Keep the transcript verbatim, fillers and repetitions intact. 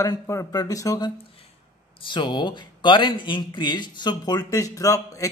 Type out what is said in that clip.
Current produce होगा। So current increase, so voltage drop.